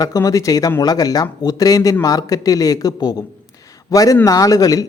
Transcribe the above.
ഇറക്കുമതി ചെയ്ത മുളകെല്ലാം ഉത്തരേന്ത്യൻ മാർക്കറ്റിലേക്ക് പോകും. വരും നാളുകളിൽ.